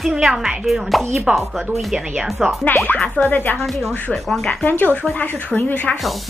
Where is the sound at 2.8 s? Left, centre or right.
Left.